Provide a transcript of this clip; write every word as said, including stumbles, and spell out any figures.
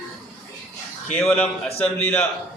కేవలం అసెంబ్లీల.